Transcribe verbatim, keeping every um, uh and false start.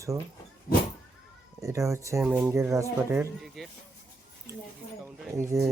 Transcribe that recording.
এটা হচ্ছে main gate রাজপাটের। এই যে।